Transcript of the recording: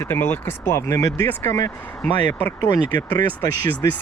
Легкосплавними дисками, має парктроніки 360.